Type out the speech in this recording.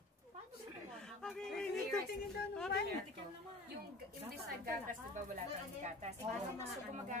Yung imbis na gatas, di ba wala tayong gatas? So gumagamit.